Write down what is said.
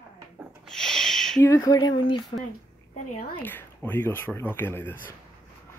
Shh. You record him when you find. Daddy, I like. Well, he goes first. Okay, like this.